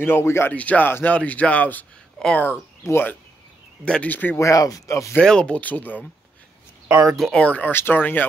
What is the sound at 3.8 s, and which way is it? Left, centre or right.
Speech, centre.